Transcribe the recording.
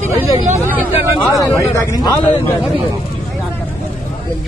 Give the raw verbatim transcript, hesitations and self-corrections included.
Vizag.